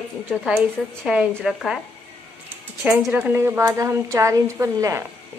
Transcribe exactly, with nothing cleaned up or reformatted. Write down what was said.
चौथाई से छः इंच रखा है। छः इंच रखने के बाद हम चार इंच पर